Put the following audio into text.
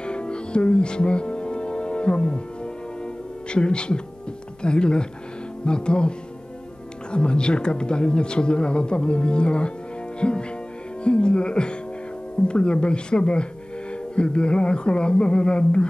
Jeli jsme domů. Přijeli jsme tadyhle na to a manželka tady něco dělala, tam mě viděla, že úplně bez sebe vyběhla jako na verandu.